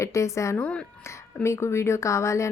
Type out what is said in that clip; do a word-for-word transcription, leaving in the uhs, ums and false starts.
పెట్టేశాను. మీకు వీడియో కావాలి.